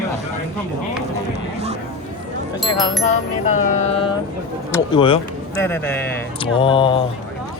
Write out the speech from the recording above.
주시 감사합니다. 어, 이거요? 네네네. 와.